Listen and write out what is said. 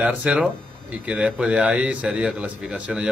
Tercero y que después de ahí sería clasificación ya.